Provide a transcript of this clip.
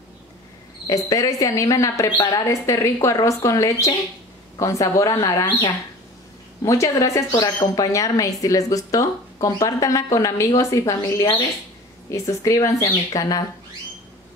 Espero y se animen a preparar este rico arroz con leche con sabor a naranja. Muchas gracias por acompañarme y si les gustó, compártanla con amigos y familiares y suscríbanse a mi canal.